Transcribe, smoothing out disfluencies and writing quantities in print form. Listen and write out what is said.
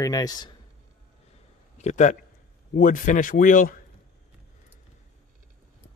Very nice. You get that wood finish wheel.